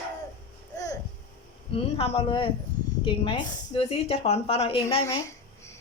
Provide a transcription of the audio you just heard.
ทำเอาเลย เก่งไหม ดูซิจะถอนฟันเอาเองได้ไหม